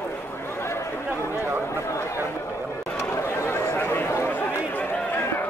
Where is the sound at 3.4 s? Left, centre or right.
Left.